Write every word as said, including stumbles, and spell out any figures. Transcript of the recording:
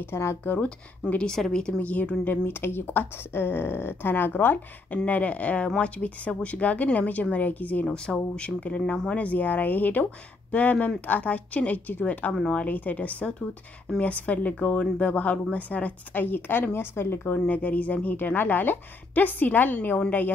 የተናገሩት። እንግዲህ እስር ቤትም እየሄዱ እንደሚጠይቋት ተናግረዋል። እነ ሟች ቤተሰቦች ጋር ግን ለመጀመሪያ ጊዜ ነው ሰው ሽምግልናም ሆነ ዚያራ የሄደው። በመምጣታችን እጅግ በጣም ነው አለ የተደሰቱት። የሚያስፈልገውን በባህሉ መሰረት ጠይቀን የሚያስፈልገውን ነገር ይዘን ሄደናል አለ። ደስ ይላል። ያው እንዳያ